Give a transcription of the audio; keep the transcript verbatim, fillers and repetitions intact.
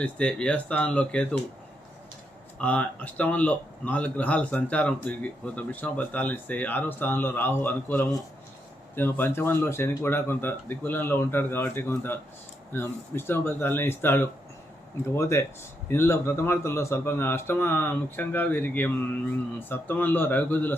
ఇస్తే వ్యయస్థానంలో కేతు, ఆ అష్టమంలో నాలుగు గ్రహాల సంచారం వీరికి కొంత మిశ్రమ ఫలితాలను ఇస్తాయి. ఆరో స్థానంలో రాహు అనుకూలము. పంచమంలో శని కూడా కొంత దిక్కులంలో ఉంటాడు కాబట్టి కొంత మిశ్రమ ఫలితాలనే ఇస్తాడు. ఇంకపోతే ఇందులో ప్రథమార్థంలో స్వల్పంగా అష్టమ ముఖ్యంగా వీరికి సప్తమంలో రవికుజుల.